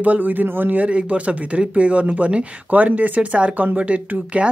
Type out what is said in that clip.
Within one year, एक वर्षभित्रै पे गर्नुपर्ने। Current assets are converted to cash.